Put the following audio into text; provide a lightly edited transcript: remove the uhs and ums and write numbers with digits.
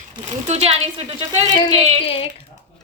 तुझे आणि स्वीटूचे favourite cake. Cake.